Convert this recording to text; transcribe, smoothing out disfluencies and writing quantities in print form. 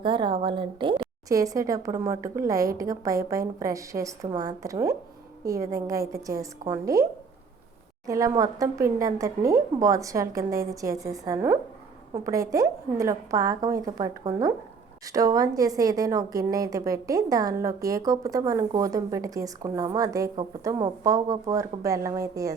రావాలంటే చేసేటప్పుడు మటుకు లైట్గా పై పైన ప్రెస్ చేస్తూ మాత్రమే ఈ విధంగా అయితే చేసుకోండి. ఇలా మొత్తం పిండి అంతటిని బోదశాల కింద అయితే చేసేసాను. ఇప్పుడైతే ఇందులో పాకం అయితే పట్టుకుందాం. స్టవ్ ఆన్ చేసి ఏదైనా ఒక గిన్నె అయితే పెట్టి దానిలోకి ఏ కప్పుతో మనం గోధుమ పిండి తీసుకున్నామో అదే కప్పుతో 3/4 కప్పు వరకు బెల్లం అయితే.